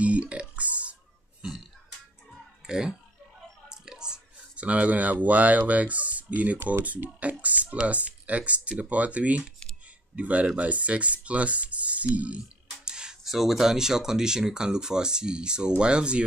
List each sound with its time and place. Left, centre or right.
0.0 s burping: centre
2.6 s speech: centre